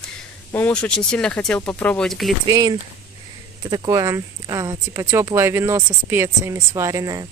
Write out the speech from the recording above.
Мой муж очень сильно хотел попробовать глинтвейн. Это такое, типа теплое вино со специями сваренное.